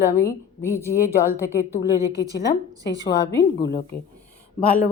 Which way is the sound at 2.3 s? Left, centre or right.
Left.